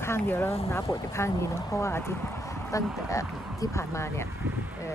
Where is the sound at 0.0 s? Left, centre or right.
Centre.